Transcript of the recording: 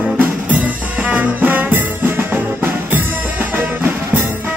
(no speech)